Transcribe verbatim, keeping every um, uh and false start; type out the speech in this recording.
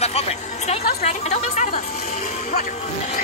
That fog bank. Stay close, Dragon, and don't lose sight of us. Roger.